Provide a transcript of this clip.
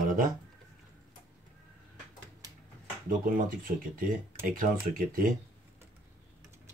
Arada. Dokunmatik soketi, ekran soketi.